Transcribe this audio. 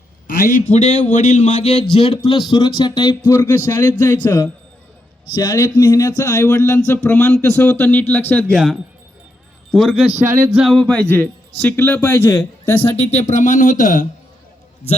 आई पुढे वडील मागे, Z+ सुरक्षा टाईप पोरग शाळेत जायचं. शाळेत नेण्याचं आईवडिलांचं प्रमाण कसं होतं नीट लक्षात घ्या. पोरग शाळेत जावं पाहिजे, शिकलं पाहिजे, त्यासाठी ते प्रमाण होतं.